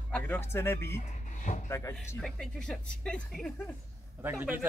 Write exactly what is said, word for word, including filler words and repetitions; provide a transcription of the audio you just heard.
A kdo chce nebýt, tak ať přijde. Tak teď už nepřijde. A tak vidíte,